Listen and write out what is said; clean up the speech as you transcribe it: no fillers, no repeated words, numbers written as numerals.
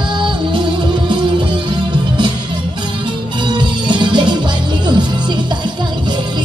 你壞了，是大家。